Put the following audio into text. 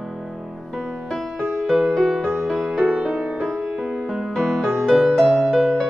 (no speech)